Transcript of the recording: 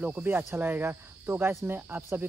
लोगों को भी अच्छा लगेगा। तो गाइस मैं आप सभी।